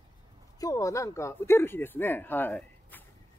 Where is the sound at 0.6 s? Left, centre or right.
Centre.